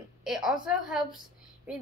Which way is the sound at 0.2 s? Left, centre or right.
Centre.